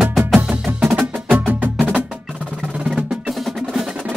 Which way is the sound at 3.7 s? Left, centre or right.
Centre.